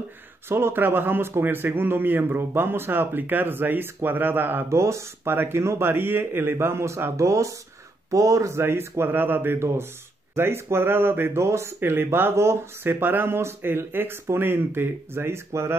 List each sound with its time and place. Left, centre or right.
0.5 s speech: right
4.6 s speech: right